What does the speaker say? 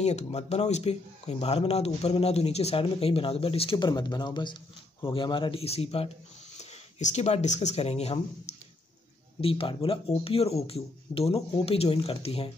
है तो मत बनाओ इस पर, कहीं बाहर बना दो, ऊपर बना दो, नीचे साइड में कहीं बना दो, बट इसके ऊपर मत बनाओ। बस हो गया हमारा सी पार्ट। इसके बाद डिस्कस करेंगे हम डी पार्ट। बोला OP और OQ दोनों O पे ज्वाइन करती हैं।